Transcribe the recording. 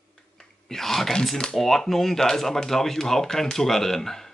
Ja, ganz in Ordnung. Da ist aber, glaube ich, überhaupt kein Zucker drin.